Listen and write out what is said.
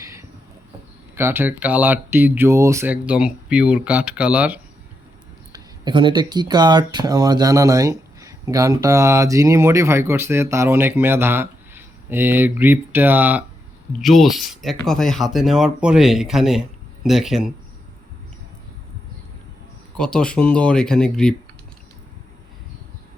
কাঠের কালারটি জোস, একদম পিওর কাঠ কালার। এখন এটা কি কাঠ আমার জানা নাই। গানটা যিনি মডিফাই করছে তার অনেক মেধা। এর গ্রিপটা জোস, এক কথায় হাতে নেওয়ার পরে এখানে দেখেন কত সুন্দর এখানে গ্রিপ।